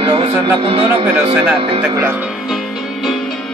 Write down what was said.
Lo uso en 2.1, pero suena espectacular.